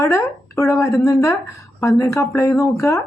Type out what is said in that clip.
ഇവിടെ വരുന്നുണ്ട്. അപ്പം അതിനൊക്കെ അപ്ലൈ ചെയ്ത് നോക്കുക.